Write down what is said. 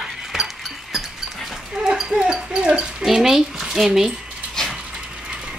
Emmy, Emmy.